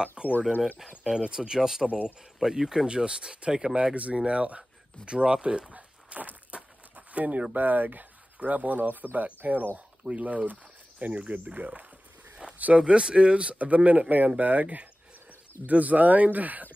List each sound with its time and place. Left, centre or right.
0.2 s a sound: right
1.0 s speech: right
2.9 s speech: right
3.9 s speech: right
4.2 s speech: right
6.5 s a sound: right
7.2 s speech: right
7.5 s speech: right
8.4 s speech: right
12.8 s speech: right
13.7 s speech: right